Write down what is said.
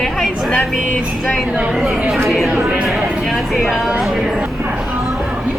하이지나미 디자이너 선생님이세요. 네, 안녕하세요.